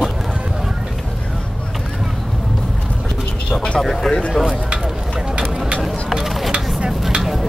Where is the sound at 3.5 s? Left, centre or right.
Left.